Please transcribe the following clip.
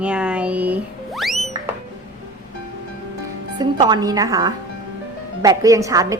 ไง ซึ่งตอนนี้นะคะ แบตก็ยังชาร์จไม่